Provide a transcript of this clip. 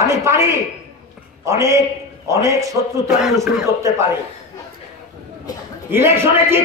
আমি পারি, অনেক অনেক শত্রুতা আমি উসুল করতে পারি। ইলেকশনে।